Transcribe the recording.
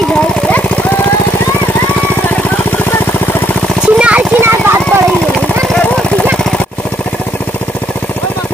छिनार छिनार बात कर रही है।